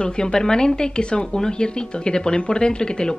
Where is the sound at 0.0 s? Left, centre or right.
Left.